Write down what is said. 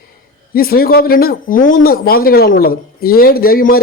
ഈ ശ്രീകോവിലിന് 3 വാതിലുകളാണുള്ളത്. 7 ദേവിമാരെ.